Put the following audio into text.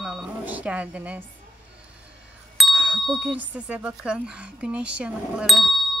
Kanalıma hoş geldiniz. Bugün size bakın güneş yanıkları.